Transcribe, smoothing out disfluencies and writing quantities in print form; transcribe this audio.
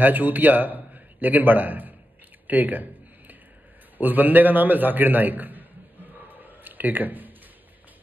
है चूतिया लेकिन बड़ा है, ठीक है। उस बंदे का नाम है जाकिर नाइक, ठीक है।